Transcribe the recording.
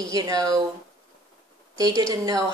You know, they didn't know.